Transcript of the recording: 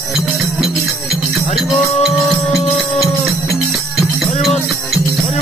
हरि बोल। हरि बोल।